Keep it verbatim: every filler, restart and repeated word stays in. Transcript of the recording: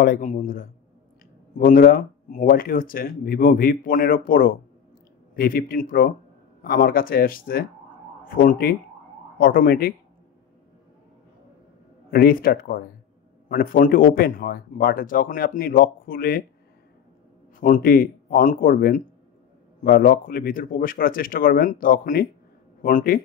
আলাইকুম বন্ধুরা। বন্ধুরা মোবাইলটি হচ্ছে ভিভো ভি পনেরো pro, V fifteen pro আমার কাছে এসছে। ফোনটি অটোমেটিক রিস্টার্ট করে, মানে ফোনটি ওপেন হয়, বাট যখনই আপনি লক খুলে ফোনটি অন করবেন বা লক খুলে ভিতরে প্রবেশ করার চেষ্টা করবেন, তখনই ফোনটি।